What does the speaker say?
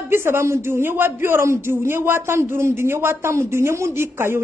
30 mun di, n ye 60 000 mun di, n ye 15 000 mun di, n ye 10 000 mun di, n ye mun di Kayo.